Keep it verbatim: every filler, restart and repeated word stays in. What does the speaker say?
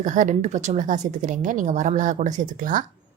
இதுக்காக ரெண்டு பச்சை மிளகாய் சேர்த்துக்கிறேங்க. நீங்கள் வரமிளகா கூட சேர்த்துக்கலாம்.